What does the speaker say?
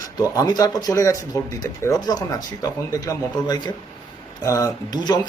তো আমি তারপর চলে গেছি ভোট দিতে। ফেরত যখন আছি তখন দেখলাম মোটর বাইকে দুজন।